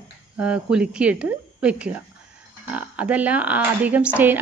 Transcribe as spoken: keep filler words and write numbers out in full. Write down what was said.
കുലുക്കിയിട്ട് വെക്കുക. അതല്ല, അധികം സ്റ്റെയിൻ.